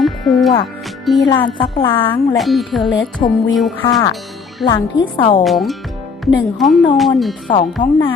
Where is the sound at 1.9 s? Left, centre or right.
Centre.